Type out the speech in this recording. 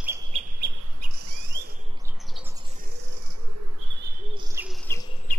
(no speech)